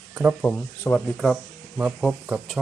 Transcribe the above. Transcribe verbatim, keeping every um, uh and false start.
ครับผม สวัสดีครับ มาพบกับช่อง